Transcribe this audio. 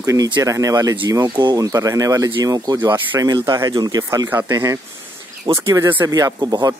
नीचे रहने वाले जीवों को, उन पर रहने वाले जीवों को जो आश्रय मिलता है, जो उनके फल खाते हैं, उसकी वजह से भी आपको बहुत।